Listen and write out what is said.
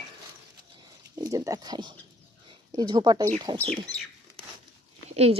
এই যে দেখাই, এই ঝোপাটাই উঠাই ফেলি। এই।